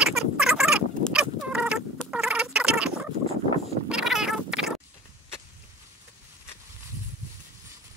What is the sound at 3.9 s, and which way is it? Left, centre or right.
Cat, centre.